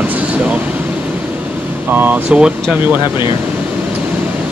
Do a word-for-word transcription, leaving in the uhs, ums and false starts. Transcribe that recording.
So, uh, so what? Tell me what happened here.